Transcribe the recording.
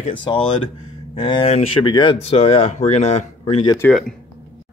It solid, and it should be good. So yeah, we're gonna get to it.